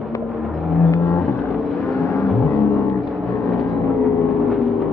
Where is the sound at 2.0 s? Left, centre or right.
Left.